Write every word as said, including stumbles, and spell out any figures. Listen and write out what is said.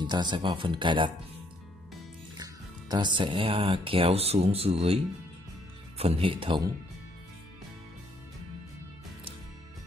Chúng ta sẽ vào phần cài đặt. Ta sẽ kéo xuống dưới phần hệ thống.